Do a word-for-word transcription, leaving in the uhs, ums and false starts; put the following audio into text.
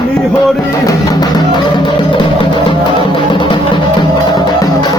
Hari.